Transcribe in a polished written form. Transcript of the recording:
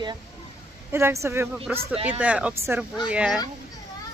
I tak sobie po prostu idę, obserwuję.